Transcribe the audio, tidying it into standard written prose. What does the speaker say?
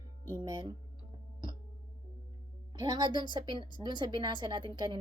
Amen. Kaya nga dun sa binasa natin kanina,